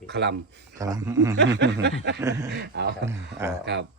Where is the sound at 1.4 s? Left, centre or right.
Right.